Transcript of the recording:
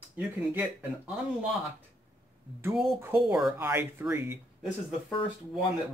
You can get an unlocked dual core i3. This is the first one that